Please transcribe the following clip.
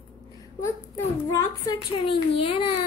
Look, the rocks are turning yellow.